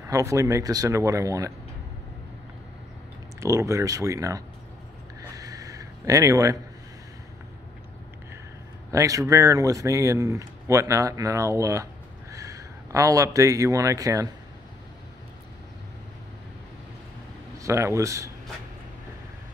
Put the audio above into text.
Hopefully make this into what I want it. A little bittersweet now. Anyway, thanks for bearing with me and whatnot, and then I'll update you when I can. So that was